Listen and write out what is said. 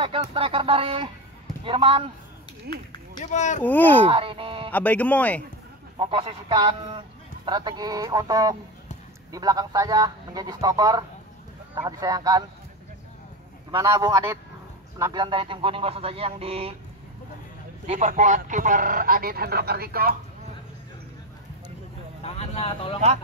Second striker dari Jerman. Kiper. Ya, hari ini Abai Gemoy memposisikan strategi untuk di belakang saja menjadi stopper. Sangat disayangkan. Gimana Bung Adit? Penampilan dari tim kuning barusan saja yang diperkuat kiper Adit Hendro Kartiko. Tanganlah, tolong.